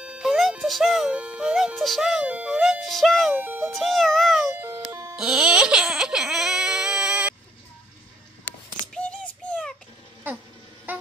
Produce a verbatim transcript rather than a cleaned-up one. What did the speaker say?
I like to shine, I like to shine, I like to shine into your eye. Speedy's back. Uh, uh.